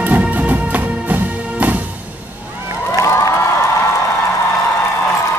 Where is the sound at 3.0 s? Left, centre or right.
Left.